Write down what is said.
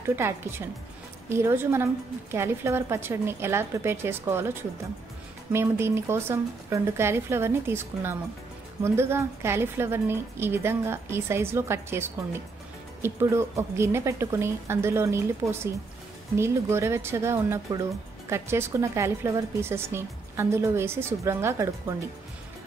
To Tad Kitchen. ఈరోజు మనం cauliflower పచ్చడిని ఎలా ప్రిపేర్ చేసుకోవాలో చూద్దాం. మేము దీనికోసం 2 క్యాలీఫ్లవర్ని తీసుకున్నాము. ముందుగా క్యాలీఫ్లవర్ని ఈ విధంగా ఈ సైజులో కట్ చేసుకోండి. ఇప్పుడు ఒక గిన్నె పెట్టుకుని అందులో నీళ్లు పోసి, నీళ్లు గోరువెచ్చగా ఉన్నప్పుడు కట్ చేసుకున్న క్యాలీఫ్లవర్ పీసెస్ని అందులో వేసి శుభ్రంగా కడుక్కోండి.